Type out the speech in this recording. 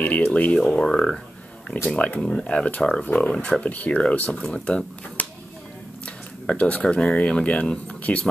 Immediately, or anything like an Avatar of Woe, Intrepid Hero, something like that. Rakdos Carnarium again keeps